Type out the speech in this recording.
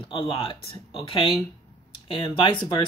a lot, okay? And vice versa.